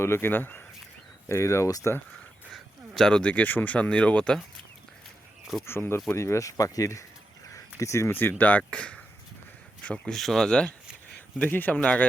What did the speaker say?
হলো কিনা। এই হলো অবস্থা, চারদিকে শুনশান নীরবতা, খুব সুন্দর পরিবেশ, পাখির কিচিরমিচির ডাক সব কিছু শোনা যায়। দেখি সামনে আগায়।